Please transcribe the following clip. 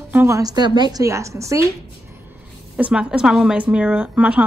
I'm going to step back so you guys can see. It's my roommate's mirror. I'm not trying.